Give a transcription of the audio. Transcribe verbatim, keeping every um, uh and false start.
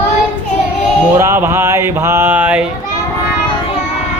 মোরা ভাই ভাই।